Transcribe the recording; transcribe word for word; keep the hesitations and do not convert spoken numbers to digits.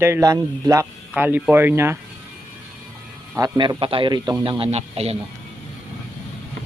Netherland Black California. At meron pa tayo ritong nanganak. Ayan o.